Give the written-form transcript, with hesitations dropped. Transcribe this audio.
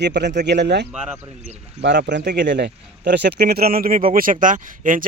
पर्यंत गेलेला आहे? 12पर्यंत गेलेला. 12पर्यंत गेलेला आहे. तर शेतकरी मित्रांनो, तुम्ही बघू शकता यांच्या.